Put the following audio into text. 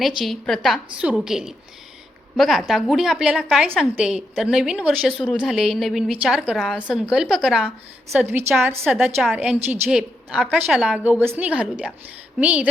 करण्याची प्रथा सुरू केली. बघा, आता गुढी आपल्याला काय सांगते? तर नवीन वर्ष सुरू झाले, नवीन विचार करा, संकल्प करा, सद्विचार सदाचार यांची झेप आकाशाला गवसणी घालू द्या. मी.